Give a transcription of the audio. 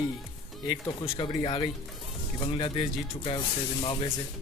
एक तो खुशखबरी आ गई कि बांग्लादेश जीत चुका है उससे, जिम्बाब्वे से।